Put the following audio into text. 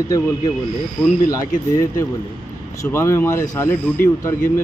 बोल के बोले, फ़ोन भी ला के दे देते बोले। सुबह में हमारे साले ड्यूटी उतर गए।